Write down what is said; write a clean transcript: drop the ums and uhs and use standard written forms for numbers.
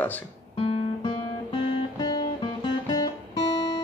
Gracias.